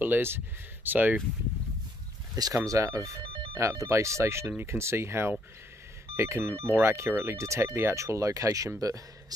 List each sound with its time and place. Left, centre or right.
0.0 s speech: right
2.5 s speech: right